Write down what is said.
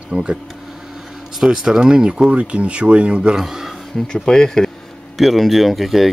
Потому как с той стороны ни коврики, ничего я не убирал. Ну что, поехали. Первым делом, как я и